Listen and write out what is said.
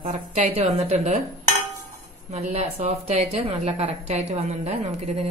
കറക്റ്റായിട്ട് വന്നിട്ടുണ്ട്. നല്ല സോഫ്റ്റായിട്ട് നല്ല കറക്റ്റായിട്ട് വന്നിട്ടുണ്ട്. നമുക്കിതിന്.